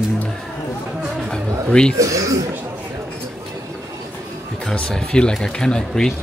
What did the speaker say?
I will breathe because I feel like I cannot breathe.